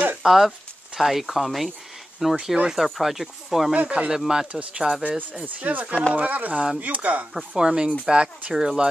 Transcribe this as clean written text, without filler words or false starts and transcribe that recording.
Of Tayi Komi, and we're here with our project foreman, Caleb Matos Chavez, as he's performing bacteriological.